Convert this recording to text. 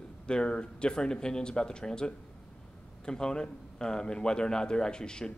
There are differing opinions about the transit component and whether or not there actually should